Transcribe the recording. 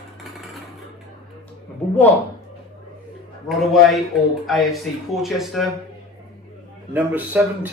Number 1. Rodaway or AFC Portchester. Number 17.